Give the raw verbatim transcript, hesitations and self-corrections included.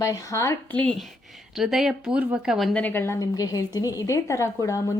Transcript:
By Hartley ಹೃದಯಪೂರ್ವಕ ವಂದನೆಗಳನ್ನ ನಿಮಗೆ ಹೇಳ್ತೀನಿ. ಇದೇ ಥರ ಕೂಡ ಮುಂದೆ.